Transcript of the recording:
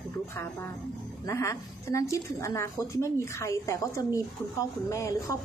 คุณลูกค้าบ้างนะคะ ฉะนั้นคิดถึงอนาคตที่ไม่มีใคร แต่ก็จะมีคุณพ่อคุณแม่หรือครอบ